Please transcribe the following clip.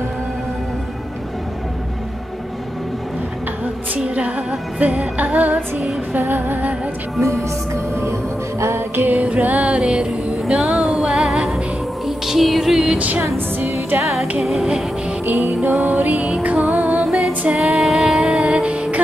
あちらであちら息子よあげられるのは生きるチャンスだけ。祈り込めて。